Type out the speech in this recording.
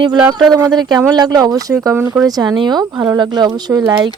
এই ব্লগটা তোমাদের কেমন লাগলো অবশ্যই কমেন্ট করে জানিও। ভালো লাগলে অবশ্যই লাইক।